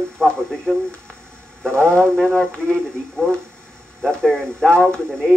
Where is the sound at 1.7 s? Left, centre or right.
Left.